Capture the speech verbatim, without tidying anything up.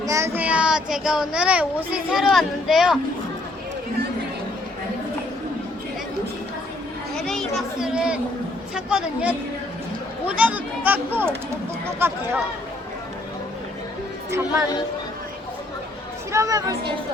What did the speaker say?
안녕하세요. 제가 오늘은 옷을 사러 왔는데요. 엘에이 박스를 샀거든요. 모자도 똑같고 옷도 똑같아요. 잠만 실험해볼 게 있어요.